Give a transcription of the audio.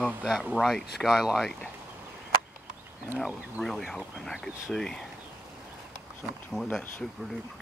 Of that right skylight. And I was really hoping I could see something with that super duper.